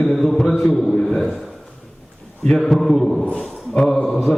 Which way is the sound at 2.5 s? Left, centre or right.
Centre.